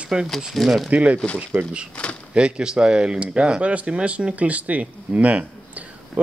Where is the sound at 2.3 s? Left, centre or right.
Centre.